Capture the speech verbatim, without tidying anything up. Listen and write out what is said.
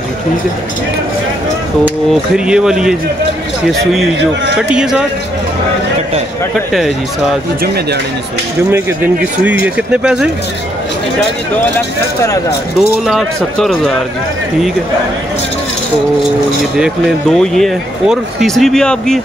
ठीक है। तो फिर ये वाली है जी, ये सुई हुई जो कटी है साथ, कट्टा है, कट्टा है जी साथ। जुम्मे दिहाड़े नहीं सुई, जुम्मे के दिन की सुई हुई है। कितने पैसे? दो लाख सत्तर हज़ार। दो लाख सत्तर हज़ार जी, ठीक है। तो ये देख लें, दो ये हैं और तीसरी भी आपकी है।